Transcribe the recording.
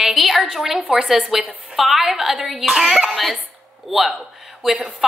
We are joining forces with 5 other YouTube mamas. Whoa. With